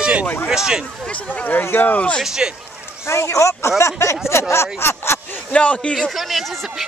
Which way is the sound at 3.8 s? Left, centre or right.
Left.